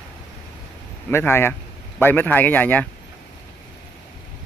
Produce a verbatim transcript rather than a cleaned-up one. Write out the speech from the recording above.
Mét hai hả? Bay mét hai cả nhà nha.